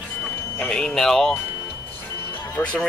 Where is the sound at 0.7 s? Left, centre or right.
Centre.